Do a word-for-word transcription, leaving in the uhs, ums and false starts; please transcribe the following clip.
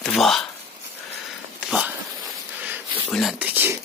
Два. Два. Ви погляньте, які.